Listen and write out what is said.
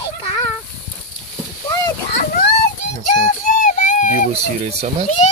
Оце от біло-сірий самець.